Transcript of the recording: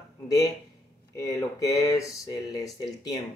De lo que es el tiempo.